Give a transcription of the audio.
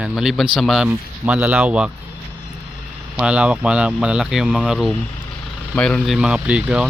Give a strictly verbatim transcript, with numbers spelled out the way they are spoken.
Yan, maliban sa ma- malalawak, malalawak, mala- malalaki yung mga room, mayroon din mga playground.